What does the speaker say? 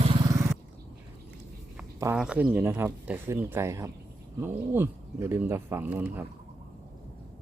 ปลาขึ้นอยู่นะครับ แต่ขึ้นไกลครับนู่นอยู่ริมตะฝั่งนู่นครับ